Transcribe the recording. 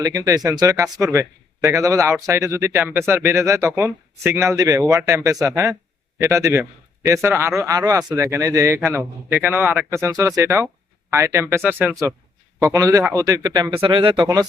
কিন্তু এই সেন্সরে কাজ করবে। দেখা যাবে যে আউটসাইডে যদি টেম্পারেচার বেড়ে যায় তখন সিগন্যাল দিবে ওভার টেম্পারেচার, হ্যাঁ, এটা দিবে। এছাড়া আরো আরো আছে, দেখেন এই যে এখানেও এখানেও আরেকটা সেন্সর আছে, এটাও high temperature sensor. কখনো যদি অতিরিক্ত টেম্পারেচার হয়ে যায় তখনও।